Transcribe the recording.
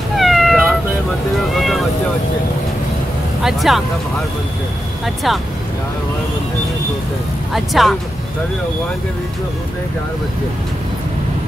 यहाँ तो ये मंदिर में सोते हैं बच्चे बच्चे। अच्छा। सब बाहर बनते हैं। अच्छा। यहाँ हमारे मंदिर में सोते हैं। अच्छा। सभी भगवान के बीच में सोते हैं 4 बच्चे।